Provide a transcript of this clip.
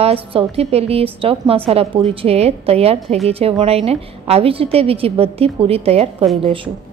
આ સૌથી પહેલી સ્ટફ મસાલા પૂરી છે એ તૈયાર થઈ ગઈ છે વણાઈને. આવી જ રીતે બીજી બધી પૂરી તૈયાર કરી લેશું.